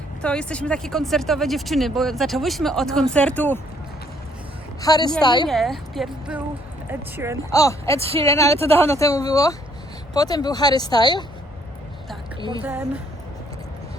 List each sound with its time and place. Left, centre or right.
0.2 s speech: centre
4.8 s speech: centre
5.5 s speech: centre
7.5 s speech: centre
12.6 s speech: centre